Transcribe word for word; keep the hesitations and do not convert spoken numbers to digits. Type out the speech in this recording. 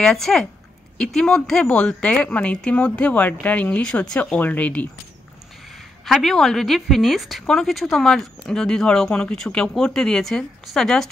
গেছে। ইতিমধ্যে বলতে মানে ইতিমধ্যে ওয়ার্ডটার ইংলিশ হচ্ছে already. Have you already finished? কোনো কিছু তোমার যদি ধরো কোনো কিছু কেউ করতে দিয়েছে, জাস্ট।